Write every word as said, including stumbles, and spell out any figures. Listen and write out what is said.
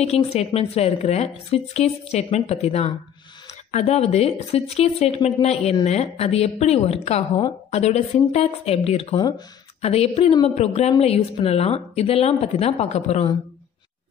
Making ஸ்டேட்மெண்ட்ஸில் இருக்கிற ஸ்விட்ச் case statement பற்றி தான். அதாவது ஸ்விட்ச் கேஸ் ஸ்டேட்மெண்ட்னா என்ன, அது எப்படி ஒர்க் ஆகும், அதோட சின்டாக்ஸ் எப்படி இருக்கும், அதை எப்படி நம்ம ப்ரோக்ராமில் யூஸ் பண்ணலாம், இதெல்லாம் பற்றி தான் பார்க்க போகிறோம்.